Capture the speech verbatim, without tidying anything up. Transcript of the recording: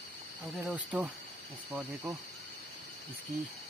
Okay दोस्तों, इस पौधे को इसकी।